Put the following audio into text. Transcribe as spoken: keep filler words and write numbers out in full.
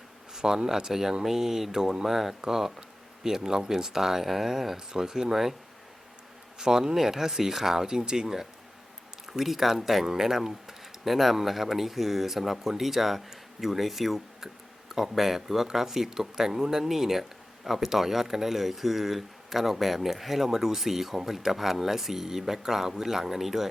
ฟอนต์อาจจะยังไม่โดนมากก็เปลี่ยนลองเปลี่ยนสไตล์อ่าสวยขึ้นไหม ฟอนต์เนี่ยถ้าสีขาวจริงๆอ่ะ วิธีการแต่งแนะนำแนะนำนะครับ อันนี้คือสำหรับคนที่จะอยู่ใน field ออกแบบหรือว่ากราฟิกตกแต่งนู่นนั่นนี่เนี่ย เอาไปต่อยอดกันได้เลย คือการออกแบบเนี่ยให้เรามาดูสีของผลิตภัณฑ์และสี background พื้นหลังอันนี้ด้วย